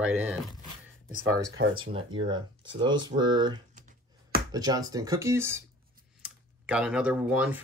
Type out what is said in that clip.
Right in as far as cards from that era. So those were the Johnston Cookies. Got another one.